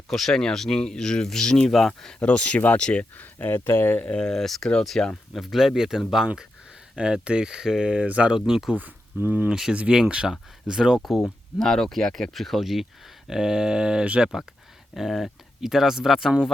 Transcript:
Koszenia w żniwa rozsiewacie te sklerocja w glebie, ten bank tych zarodników się zwiększa z roku na rok, jak przychodzi rzepak. I teraz zwracam uwagę.